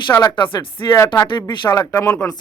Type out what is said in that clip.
বিশাল একটা set, CA30 বিশাল একটা মনে করেন।